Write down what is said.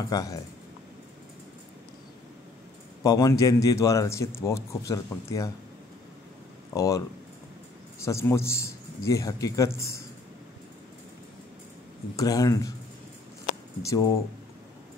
का है। पवन जैन जी द्वारा रचित बहुत खूबसूरत पंक्तियाँ और सचमुच ये हकीकत ग्रहण जो।